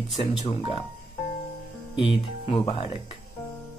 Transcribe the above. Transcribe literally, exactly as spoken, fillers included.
समझूंगा। Eid Mubarak.